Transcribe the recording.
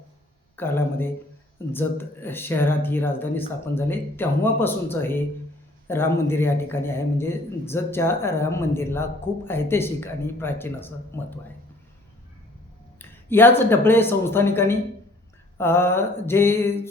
कालामध्ये जत शहरात ही राजधानी स्थापन झाली, तेव्हापासूनचं हे राम मंदिर या ठिकाणी आहे. म्हणजे जतच्या राम मंदिरला खूप ऐतिहासिक आणि प्राचीन असं महत्त्व आहे. याच डफळे संस्थानिकांनी जे